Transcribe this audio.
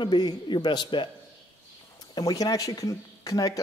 To be your best bet. And we can actually connect